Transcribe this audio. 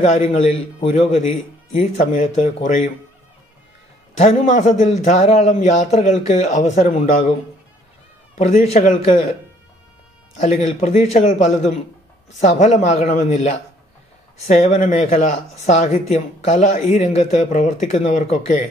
കാര്യങ്ങളിൽ പുരോഗതി ഈ സമയത്ത് കുറയും. ധനുമാസത്തിൽ ധാരാളം യാത്രകൾക്ക് അവസരമുണ്ടാകും. പ്രതീക്ഷകൾ പലതും സഫലമാകണമെന്നില്ല. സേവന മേഖല, സാഹിത്യം, കല ഈ രംഗത്ത് പ്രവർത്തിക്കുന്നവർക്കൊക്കെ.